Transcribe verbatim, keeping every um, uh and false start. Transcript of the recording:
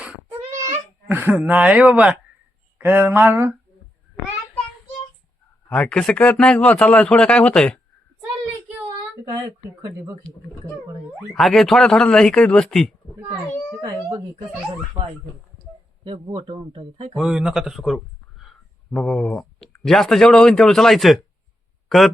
नाही बाबा, काय मार. हा, कसं कळत नाही तुला? चालला थोडं काय होतंय? चाललंय किंवा. ते काय ते खड्डे बघ, हे किती पडायचे. अगे थोडा थोडा ही करीत बसती. ते काय ते काय बघ, हे कसं झालं पाय हे. हे बोट उमटाली हाय का? होय, नका तसं करू बाबा. बाबा. जास्त जेवढं होईल तेवढं चालायचं, कळत.